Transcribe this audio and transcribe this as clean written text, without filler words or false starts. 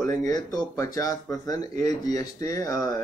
बोलेंगे तो 50% AGST।